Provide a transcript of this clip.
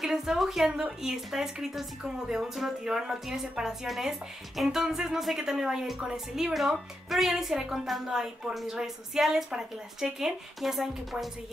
Que lo estaba hojeando y está escrito así como de un solo tirón, no tiene separaciones, entonces no sé qué tal me vaya a ir con ese libro, pero ya les iré contando ahí por mis redes sociales para que las chequen. Ya saben que pueden seguir.